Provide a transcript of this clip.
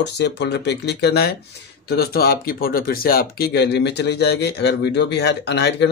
Save folder पे click करना है। तो दोस्तों आपकी फ़ोटो फिर से आपकी गैलरी में चली जाएगी। अगर वीडियो भी अनहाइड करना।